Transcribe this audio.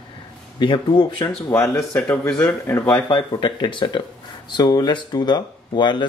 We have two options, wireless setup wizard and Wi-Fi protected setup. So let's do the wireless.